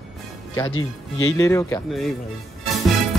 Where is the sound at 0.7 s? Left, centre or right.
Left.